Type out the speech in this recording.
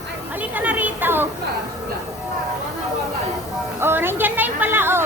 Halika na rito. Oh, nandyan na yung pala, oh.